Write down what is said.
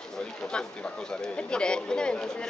Ma per dire, prendiamo in considerazione.